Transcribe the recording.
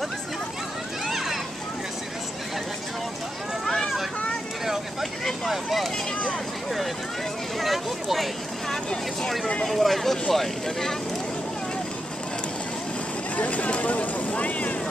Yeah, see, that's the thing. I you know what I'm talking about that. It's like, you know, if I get hit by a bus, I get here and the kids don't know what I look like. The kids won't even remember what I look like. I mean.